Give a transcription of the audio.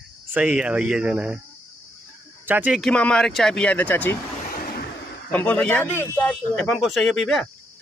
सही है भैया, जो है। चाची, एक ही मामा हरे चाय पिया दे चाची। पंपोज भैया, ए पंपोज चाहिए पीबे?